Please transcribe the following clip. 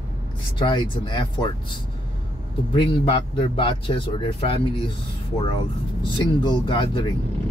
Strides and efforts to bring back their batches or their families for a single gathering.